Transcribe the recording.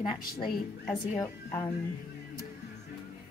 Can actually, as you